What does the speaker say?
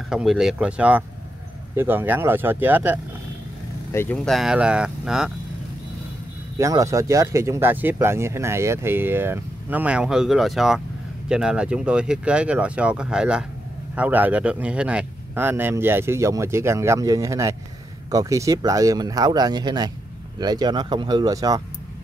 Không bị liệt lò xo. Chứ còn gắn lò xo chết á thì chúng ta là nó gắn lò xo chết, khi chúng ta ship lại như thế này á, thì nó mau hư cái lò xo, cho nên là chúng tôi thiết kế cái lò xo có thể là tháo rời ra được như thế này. Đó, anh em về sử dụng là chỉ cần găm vô như thế này, còn khi ship lại thì mình tháo ra như thế này để cho nó không hư lò xo.